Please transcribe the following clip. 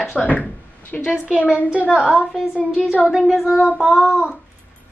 Look, she just came into the office and she's holding this little ball.